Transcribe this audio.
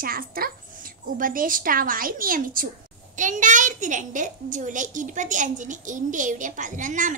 ശാസ്ത്ര ഉപദേഷ്ടാവായി നിയമിച്ചു. 2002 ജൂലൈ 25-ന് ഇന്ത്യയുടെ 11-ാമത്തെ